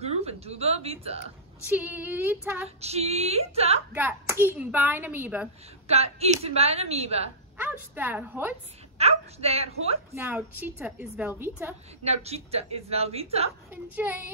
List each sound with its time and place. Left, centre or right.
0.0 s a woman's voice: centre
1.7 s speech: centre
2.8 s a woman's voice: centre
3.9 s speech: centre
6.1 s a woman's voice: centre
7.5 s speech: centre
8.9 s a woman's voice: centre
10.1 s speech: centre
12.0 s a woman's voice: centre